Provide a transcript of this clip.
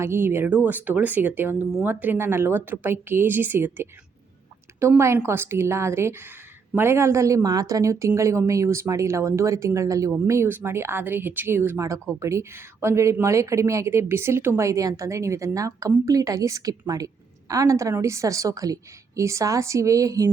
ಇವೆರಡೂ ವಸ್ತುಗಳು ಸಿಗುತ್ತೆ. ಒಂದು 30ರಿಂದ 40 ರೂಪಾಯಿ ಕೆಜಿ ಸಿಗುತ್ತೆ. ತುಂಬ ಏನು ಕಾಸ್ಟ್ಲಿ ಇಲ್ಲ. ಆದರೆ ಮಳೆಗಾಲದಲ್ಲಿ ಮಾತ್ರ ನೀವು ತಿಂಗಳಿಗೊಮ್ಮೆ ಯೂಸ್ ಮಾಡಿ, ಇಲ್ಲ 1.5 ತಿಂಗಳಿನಲ್ಲಿ ಒಮ್ಮೆ ಯೂಸ್ ಮಾಡಿ. ಆದರೆ ಹೆಚ್ಚಿಗೆ ಯೂಸ್ ಮಾಡೋಕ್ಕೆ ಹೋಗಬೇಡಿ. ಒಂದು ವೇಳೆ ಮಳೆ ಕಡಿಮೆ ಆಗಿದೆ, ಬಿಸಿಲು ತುಂಬ ಇದೆ ಅಂತಂದರೆ ನೀವು ಇದನ್ನು ಕಂಪ್ಲೀಟಾಗಿ ಸ್ಕಿಪ್ ಮಾಡಿ. ಆ ನಂತರ ನೋಡಿ, ಸರ್ಸೋ ಕಲಿ, ಈ ಸಾಸಿವೆ.